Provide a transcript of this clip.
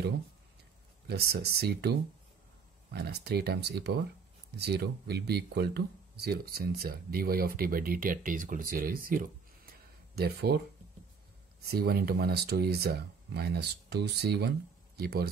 Plus c2 minus 3 times e power 0 will be equal to 0, since dy of t by dt at t is equal to 0 is 0. Therefore, c1 into minus 2 is minus 2c1 e power.